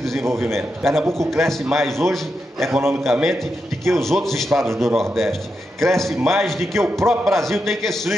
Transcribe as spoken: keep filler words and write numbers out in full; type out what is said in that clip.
Desenvolvimento. Pernambuco cresce mais hoje, economicamente, do que os outros estados do Nordeste. Cresce mais do que o próprio Brasil tem crescido.